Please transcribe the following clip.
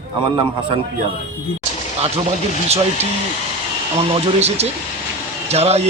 আমার নাম হাসান পিয়াদা। 18 ভাগের বিষয়টি আমার নজরে এসেছে। যারা।